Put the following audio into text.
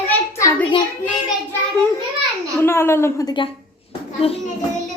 Evet, tahmin Hadi gel. etmeyi becerdim değil mi anne? Bunu alalım, hadi gel. Tahmin edebildim.